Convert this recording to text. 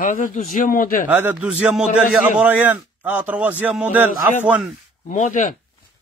هذا ال deuxième modèle. هذا ال deuxième modèle يا أبو ريان. Troisième modèle عفوا. موديل.